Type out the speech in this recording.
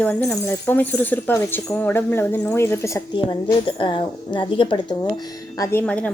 இது வந்து நம்மளை எப்போவுமே சுறுசுறுப்பாக வச்சுக்கும். உடம்புல வந்து நோய் எதிர்ப்பு சக்தியை வந்து அதிகப்படுத்தவும். அதே மாதிரி.